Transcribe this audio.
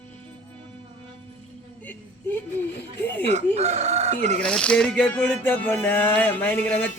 எனக்கு நாங்க தெரிக்க கொடுத்த பொண்ண அம்மா, எனக்கு நாங்க.